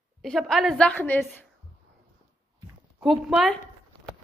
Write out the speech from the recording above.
Ich habe alle Sachen ist. Guck mal.